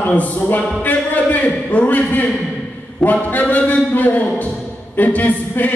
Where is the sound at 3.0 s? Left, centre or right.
Centre.